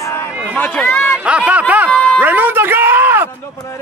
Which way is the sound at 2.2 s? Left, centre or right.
Right.